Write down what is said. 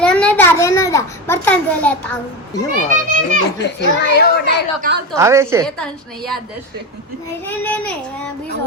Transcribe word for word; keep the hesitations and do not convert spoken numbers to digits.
रहने दा, रहने दा, बर्तन धो लेता हूँ। એવું આવે? એવું બધું છે. એમાં એવો ડાયલોગ આવતો આવે છે? હેતાંશને યાદ હશે. નહીં નહીં નહીં નહીં, આ બીજો.